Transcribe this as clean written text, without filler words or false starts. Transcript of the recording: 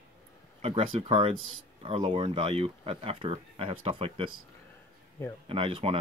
Aggressive cards are lower in value after I have stuff like this. Yeah. And I just want